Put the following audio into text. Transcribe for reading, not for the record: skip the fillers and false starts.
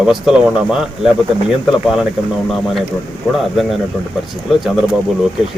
వ్యవస్థలో ఉన్నామా లేకపోతే నియంత్రణ పాలన కింద ఉన్నామా అనేటువంటిది కూడా అర్థం కానటువంటి పరిస్థితిలో చంద్రబాబు, లోకేష్.